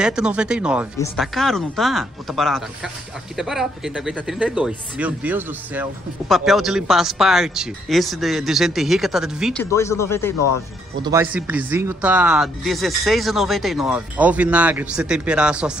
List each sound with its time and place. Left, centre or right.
0.0 s speech: centre
10.3 s speech: left
11.0 s speech: centre